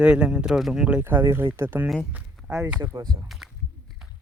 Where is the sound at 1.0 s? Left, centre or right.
Right.